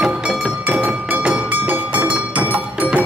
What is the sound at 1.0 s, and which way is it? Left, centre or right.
Music, right.